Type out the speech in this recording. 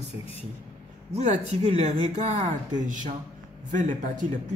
Sexy, vous attirez les regards des gens vers les parties les plus